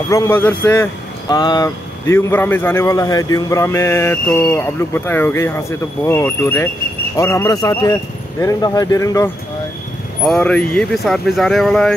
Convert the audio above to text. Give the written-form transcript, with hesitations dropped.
हाफलोंग बाजार से दियुंगबरा में जाने वाला है। दियुंगबरा में तो आप लोग बताए होंगे, यहाँ से तो बहुत दूर है। और हमारे साथ है डेरेंगडो है, डेरेंगडो, और ये भी साथ में जाने वाला है।